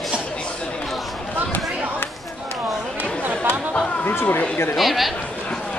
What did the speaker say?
Need to hurry up and get it on.